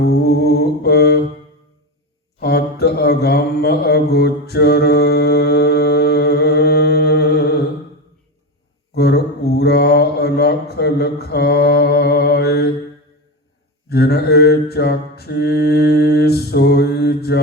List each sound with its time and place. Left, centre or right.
0.0 s humming: left
2.4 s mantra: left
9.0 s mantra: left
13.9 s mantra: left